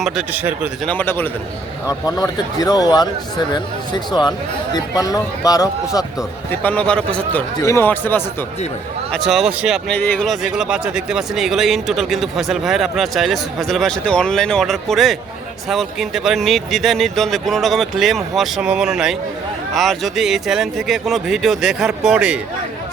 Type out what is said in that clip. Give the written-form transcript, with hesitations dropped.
নাম্বারটা একটু শেয়ার করে দিচ্ছেন, নাম্বারটা বলে দেন। আমার ফোন নম্বর হচ্ছে 01761531275। 531275। জি ভাই। ইমো হোয়াটসঅ্যাপ আছে তো? জি ভাই। আচ্ছা, অবশ্যই আপনি এগুলো যেগুলো বাচ্চা দেখতে পাচ্ছেন এগুলো ইন টোটাল কিন্তু ফয়সাল ভাইয়ের। আপনারা চাইলে ফয়সাল ভাইয়ের সাথে অনলাইনে অর্ডার করে ছাগল কিনতে পারেন নির্দ্বিধায় নির্দ্বন্দ্বে, কোনো রকমের ক্লেম হওয়ার সম্ভাবনা নাই। আর যদি এই চ্যানেল থেকে কোনো ভিডিও দেখার পরে